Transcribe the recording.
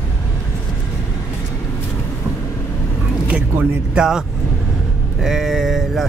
Que conecta la